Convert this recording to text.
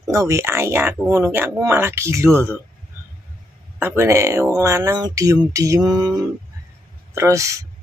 Nge-WA aku ngono ki aku malah gila to. Tapi nek wong lanang diem-diem terus.